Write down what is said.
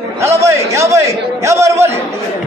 40, 50, 50 రూపాయలు.